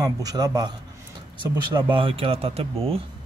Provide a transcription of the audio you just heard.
A bucha da barra. Essa bucha da barra aqui, ela tá até boa.